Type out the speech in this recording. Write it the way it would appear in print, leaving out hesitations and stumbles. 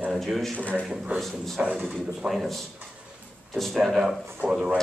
And a Jewish American person decided to be the plaintiffs to stand up for the right.